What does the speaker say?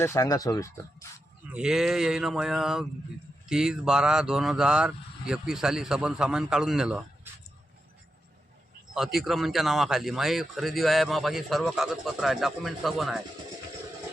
सांगा सविस्तर. हे येईन मय 30/12/2021 साली सबन सामान काढून नेलं अतिक्रमणच्या नावाखाली. माझी खरेदी आहे, माझ्यापाशी सर्व कागदपत्र आहे, डॉक्युमेंट सबन आहे.